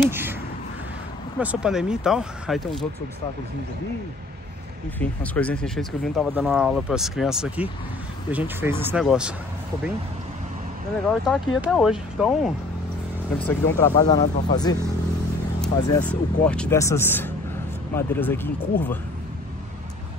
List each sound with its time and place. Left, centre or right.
0.1 s a sound: centre
1.4 s speech: centre
4.9 s speech: centre
11.1 s speech: centre
13.5 s speech: centre
15.6 s speech: centre